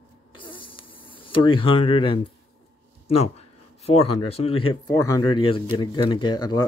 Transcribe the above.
300 and no, 400. As soon as we hit 400, you guys are gonna get a